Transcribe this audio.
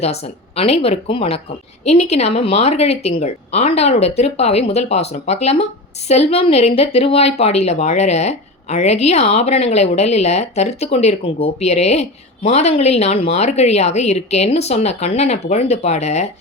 தாசன். அனைவருக்கும் வணக்கம். இன்னைக்கு நாம மார்கழி திங்கள் ஆண்டாளோட திருப்பாவை முதல் பாசுரம் பார்க்கலாமா? செல்வம் நிறைந்த திருவாய்ப்பாடியில வாழற அழகிய ஆபரணங்களை உடலில தரித்து கொண்டிருக்கும் கோபியரே, மாதங்களில் நான் மார்கழியாக இருக்கேன்னு சொன்ன கண்ணனை புகழ்ந்து பாட,